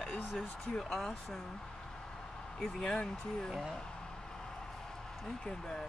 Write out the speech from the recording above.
It's just too awesome. He's young too. Yeah. Look at that.